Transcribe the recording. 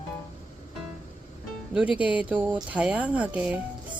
노리개에도 다양하게.